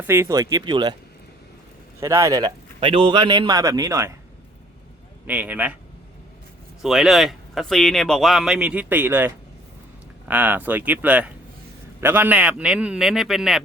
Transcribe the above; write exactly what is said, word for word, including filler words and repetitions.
ซีสวยกริบอยู่เลย ใช้ได้เลยแหละ ไปดูก็เน้นมาแบบนี้หน่อย นี่เห็นไหม สวยเลยคัสซีเนี่ยบอกว่าไม่มีที่ติเลย อ่า สวยกริบเลย แล้วก็แหนบเน้นเน้นให้เป็นแหนบ